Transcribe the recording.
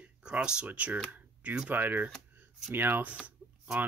Cross Switcher, Dewpider, Meowth,